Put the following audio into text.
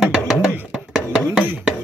Burundi.